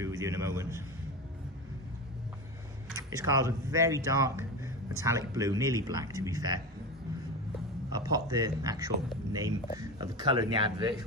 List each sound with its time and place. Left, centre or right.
0.0 s speech: centre
2.9 s speech: centre
7.9 s speech: centre